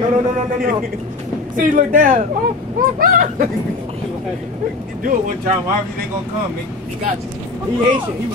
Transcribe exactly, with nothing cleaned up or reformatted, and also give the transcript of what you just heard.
No, no, no, no, no, no. See, look down. You do it one time, obviously they gonna come. They, they got you. He Haitian. He